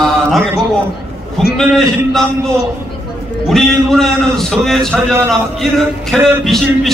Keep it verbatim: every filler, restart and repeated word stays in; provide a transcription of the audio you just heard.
가만하게 보고 국민의힘당도 우리 눈에는 성에 차지 않아 이렇게 비실비실.